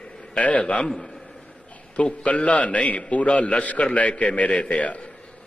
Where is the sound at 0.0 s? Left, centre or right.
Left.